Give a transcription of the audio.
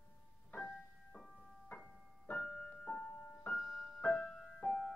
(no speech)